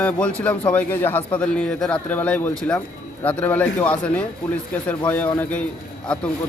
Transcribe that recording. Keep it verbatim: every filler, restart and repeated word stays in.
বলছিলাম সবাইকে যে হাসপাতাল নিয়ে যেতে, রাত্রেবেলায় বলছিলাম, রাত্রেবেলায় কেউ আসেনি। পুলিশ কেসের ভয়ে অনেকেই আতঙ্ক।